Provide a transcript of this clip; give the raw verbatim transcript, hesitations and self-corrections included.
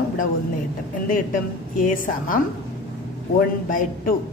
ഇവിടെ ഒന്ന് കിട്ടും. എന്ത് കിട്ടും? എ സമം one by two.